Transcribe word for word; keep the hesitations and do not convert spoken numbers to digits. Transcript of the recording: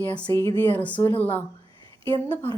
യാ സയ്യിദി യാ റസൂലല്ലാ എന്ന്.